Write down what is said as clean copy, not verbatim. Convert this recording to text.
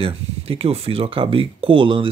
O que que eu fiz? Eu acabei colando.